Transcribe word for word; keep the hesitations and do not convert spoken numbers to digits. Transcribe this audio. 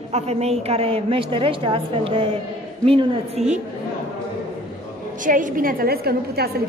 A femeii care meșterește astfel de minunății. Și aici, bineînțeles, că nu putea să